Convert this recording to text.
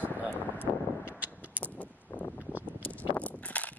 No.